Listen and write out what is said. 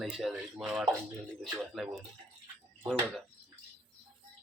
शेजारी तुम्हाला वाटत कशी बसलाय बोल, बरोबर का?